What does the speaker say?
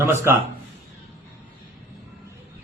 નમસ્કાર.